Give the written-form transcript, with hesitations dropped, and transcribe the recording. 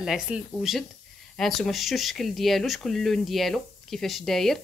العسل وجد، ها نتوما شفتوا الشكل ديالو، شكون اللون ديالو كيفاش داير.